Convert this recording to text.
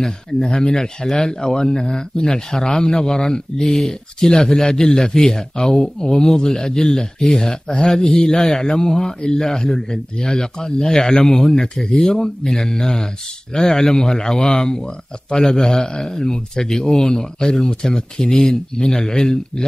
أنها من الحلال أو أنها من الحرام نظرا لاختلاف الأدلة فيها أو غموض الأدلة فيها، فهذه لا يعلمها إلا أهل العلم. لهذا قال: لا يعلمهن كثير من الناس، لا يعلمها العوام والطلبة المبتدئون وغير المتمكنين من العلم.